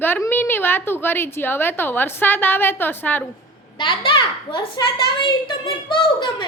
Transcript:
ગરમીની વાતું કરી છે, હવે તો વરસાદ આવે તો સારું. દાદા, વરસાદ આવે ઈ તો મને બહુ ગમે.